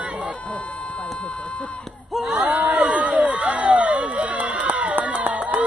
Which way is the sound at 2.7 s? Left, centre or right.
Right.